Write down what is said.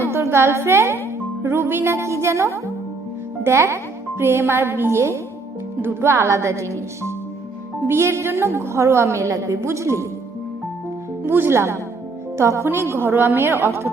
তোর গার্লফ্রেন্ড রুবিনা কি যেন? দেখ, প্রেম আর বিয়ে দুটো আলাদা জিনিস। বিয়ের জন্য ঘরোয়া মেয়ে লাগবে, বুঝলি? বুঝলাম। তখনই ঘরোয়া মেয়ের অর্থ।